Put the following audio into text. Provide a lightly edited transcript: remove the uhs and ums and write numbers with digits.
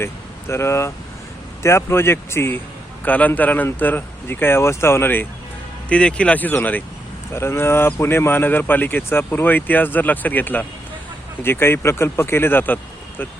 तर त्या प्रोजेक्टची कालांतरानंतर जी काही अवस्था होणार आहे ती देखील अशीच होणार आहे. कारण पुणे महानगरपालिकेचा पूर्व इतिहास जर लक्षात घेतला, जे काही प्रकल्प केले जातात तर.